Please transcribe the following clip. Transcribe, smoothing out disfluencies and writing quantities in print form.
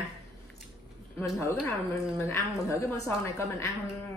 Mình thử cái nào mình ăn, mình thử cái bơ son này coi mình ăn.